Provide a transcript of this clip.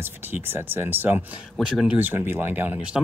As fatigue sets in. So what you're going to do is you're going to be lying down on your stomach.